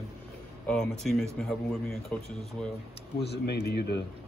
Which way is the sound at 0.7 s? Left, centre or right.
Centre.